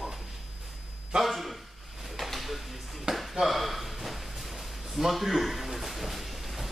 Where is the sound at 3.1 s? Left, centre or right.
Centre.